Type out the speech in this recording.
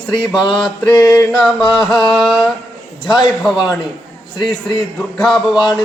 శ్రీ మాత్రే నమః. జై భవాని. శ్రీ శ్రీ దుర్గా భవాని.